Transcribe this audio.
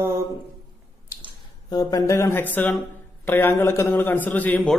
Pentagon, hexagon, triangle ഒക്കെ നിങ്ങൾ consider ചെയ്യുമ്പോൾ.